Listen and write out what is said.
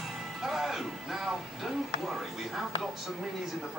Hello! Now, don't worry, we have got some minis in the